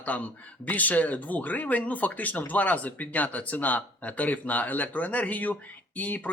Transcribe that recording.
Там більше 2 гривень, ну фактично в два рази піднята ціна, тариф на електроенергію. І про